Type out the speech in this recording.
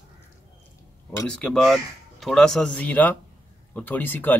और इसके बाद थोड़ा सा ज़ीरा और थोड़ी सी काली।